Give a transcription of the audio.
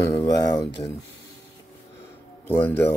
Turn around and blend out.